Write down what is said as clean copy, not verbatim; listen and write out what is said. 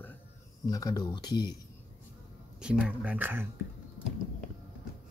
แล้วก็ดูที่นั่งด้านข้าง